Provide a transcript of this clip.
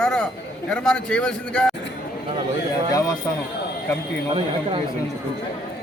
నిర్మాణం చేయవలసిందిగా దేవస్థానం కమిటీ నూతన కమిటీ వేసినందుకు.